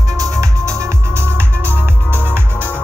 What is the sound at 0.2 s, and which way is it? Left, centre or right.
Music, right.